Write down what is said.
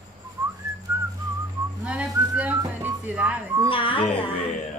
No le pusieron felicidades. Nada. De veras.